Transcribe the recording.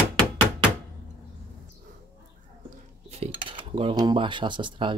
Feito. Agora vamos baixar essas traves.